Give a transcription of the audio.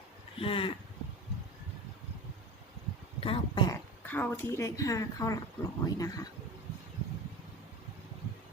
5 9 8เข้าที่เลข5เข้าหลักร้อยนะคะ